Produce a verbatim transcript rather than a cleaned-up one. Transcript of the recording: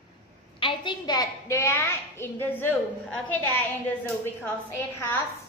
I think that they are in the zoo. Okay, they are in the zoo because it has.